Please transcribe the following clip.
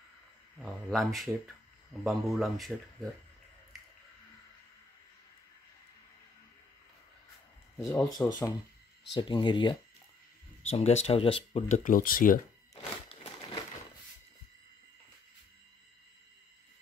Lampshade, bamboo lampshade here. There's also some sitting area. Some guests have just put the clothes here.